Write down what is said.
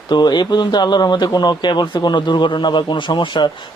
তো এই পর্যন্ত আল্লাহর রহমতে কোনো কেবলসে কোনো দুর্ঘটনা বা কোনো সমস্যা।